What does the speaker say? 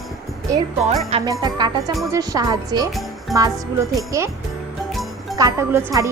এরপর আমি একটা কাঁটা চামচের সাহায্যে মাছগুলো থেকে কাঁটাগুলো ছাড়িয়ে।